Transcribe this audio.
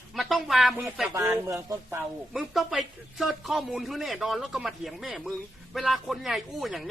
มันต้องวามือใส่กู เทศบาลเมืองต้นเปา มึงต้องไปเสิร์ชข้อมูลหื้อแน่นอน แล้วก็มาเถียงแม่มึง เวลาคนใหญ่อู้อย่าง